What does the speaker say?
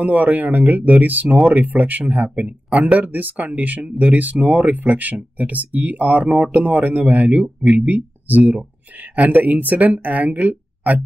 എന്ന് പറയുകയാണെങ്കിൽ there is no reflection happening. Under this condition there is no reflection, that is ER naught എന്ന് പറയുന്ന value will be 0 and the incident angle at